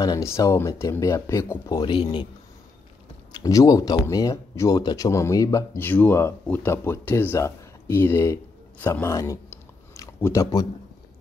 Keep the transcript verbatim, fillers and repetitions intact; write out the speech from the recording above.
Ni sawa umetembea peku porini. Jua utaumia, jua utachoma mwiba, jua utapoteza ile thamani. Utapo,